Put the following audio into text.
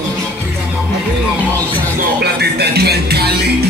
Platita hecho en Cali.